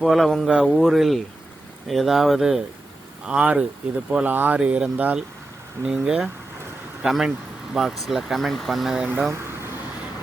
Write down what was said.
போல் உங்கள் ஊரில் ஏதாவது ஆறு, இது போல் ஆறு இருந்தால் நீங்கள் கமெண்ட் பாக்ஸில் கமெண்ட் பண்ண வேண்டும்.